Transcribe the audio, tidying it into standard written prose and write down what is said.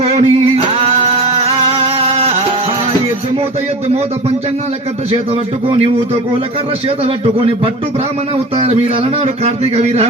ఎద్దు మూత పంచంగాల కట్ట చేత పట్టుకొని ఊత కోల కర్ర చేత పట్టుకొని పట్టు బ్రాహ్మణ అవతారం మీద అలనాడు కార్తీక వీర.